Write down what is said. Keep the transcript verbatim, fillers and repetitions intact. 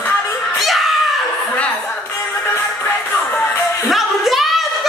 Yes! Yes. No, yes!